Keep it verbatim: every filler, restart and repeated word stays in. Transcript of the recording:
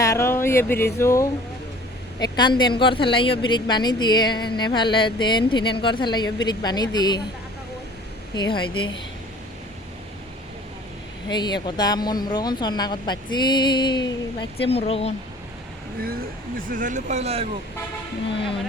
Aro ye bridge o ekkan den gor thele yo bridge bani diye, nepale den tinen gor thele yo bridge bani diye. Hi hoide ei ye goda mon murogun son nagot bacche bacche murogun. নিচে চাইলে পাগলা আইব। হুম।